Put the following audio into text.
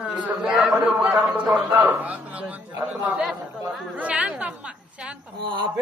ఈ జిల్లా 13 వస్తారు. శాంతమ్మ.